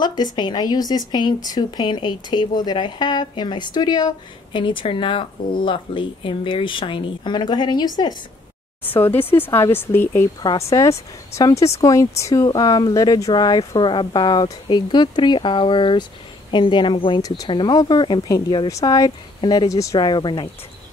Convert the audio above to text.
Love this paint. I use this paint to paint a table that I have in my studio, and it turned out lovely and very shiny. I'm gonna go ahead and use this. So this is obviously a process. So I'm just going to let it dry for about a good 3 hours, and then I'm going to turn them over and paint the other side and let it just dry overnight.